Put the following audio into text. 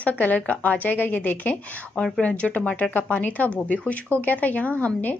सा कलर का आ जाएगा, ये देखें। और जो टमाटर का पानी था वो भी खुश्क हो गया था। यहाँ हमने